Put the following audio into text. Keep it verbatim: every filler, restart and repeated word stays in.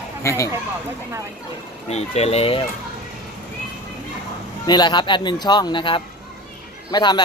ทำไมใครบอกว่าจะมาวันศุกร์ นี่เจอแล้ว นี่แหละครับแอดมินช่องนะครับ ไม่ทำแบบ